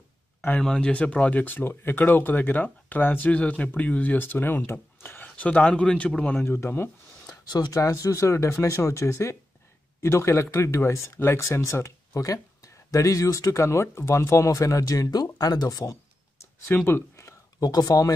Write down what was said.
And మనం చేసే ప్రాజెక్ట్స్లో ఎక్కడో ఒక దగ్గర ట్రాన్స్డ్యూసర్స్ని ఎప్పుడు యూజ్ చేస్తూనే ఉంటాం. సో దాని గురించి ఇప్పుడు మనం చూద్దాము. So transducer definition వచ్చేసి ఇది ఒక electric device like sensor, okay, that is use to convert one form of energy into another form. Simple, ఒక ఫామ్.